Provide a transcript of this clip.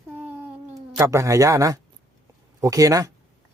กลับไปหาย่านะ โอเคนะ